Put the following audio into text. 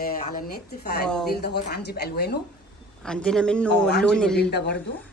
على النت، فالموديل دوت عندي بالوانه. عندنا منه اللون عندي الموديل ده برضو.